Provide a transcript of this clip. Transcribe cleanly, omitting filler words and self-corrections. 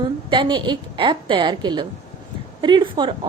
त्याने एक ॲप तयार केलं, रीड फॉर.